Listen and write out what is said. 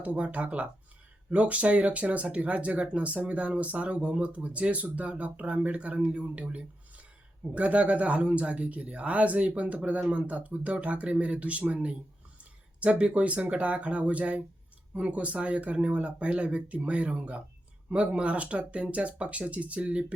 उभा ठाकला. लोकशाही रक्षणासाठी राज्यघटना, संविधान व सार्वभौमत्व जे सुद्धा डॉक्टर आंबेडकरांनी लिहून ठेवले, गदागदा हलवून जागे केले. आजही पंतप्रधान म्हणतात, "उद्धव ठाकरे मेरे दुश्मन नहीं. जब भी कोई संकट आ खड़ा हो जाए, उनको सहाय्य करने वाला पहला व्यक्ति मैं रहूंगा." मग महाराष्ट्रात त्यांच्याच पक्षाची चिल्ली.